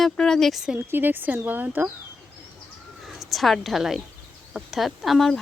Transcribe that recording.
আপনারা দেখছেন, কি দেখছেন বলেন তো? ছাদ ঢালাই, অর্থাৎ আমার।